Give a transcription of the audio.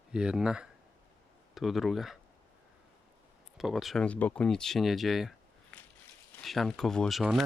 Jedna, tu druga. Popatrzyłem z boku, nic się nie dzieje. Sianko włożone.